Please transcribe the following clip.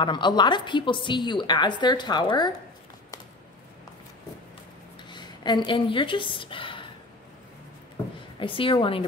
A lot of people see you as their tower. And you're just, I see you're wanting to